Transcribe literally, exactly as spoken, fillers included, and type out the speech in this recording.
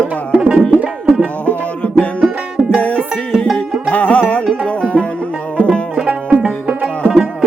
আমি ঘর বেঁধেছি ভাঙ্গন নদীর।